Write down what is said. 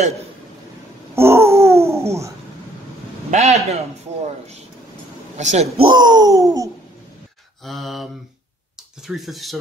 Woo! Magnum Force. I said, woo! The 357.